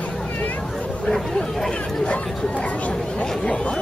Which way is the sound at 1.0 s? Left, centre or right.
Centre.